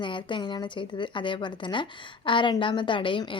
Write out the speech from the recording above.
നേരത്തെ എങ്ങനെയാണ് ചെയ്തത് അതേപോലെ തന്നെ ആ രണ്ടാമത്തെ അടയും.